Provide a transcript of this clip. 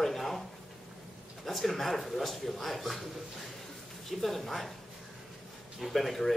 Right now, that's going to matter for the rest of your lives. Keep that in mind. You've been a great